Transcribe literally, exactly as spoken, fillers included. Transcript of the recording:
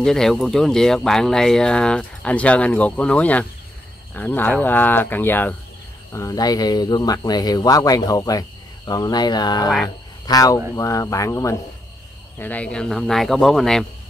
Giới thiệu cô chú anh chị các bạn đây, anh Sơn anh ruột của núi nha. Ảnh ở Cần Giờ. À, đây thì gương mặt này thì quá quen thuộc rồi. Còn đây là Thao bạn của mình. Ở đây hôm nay có bốn anh em.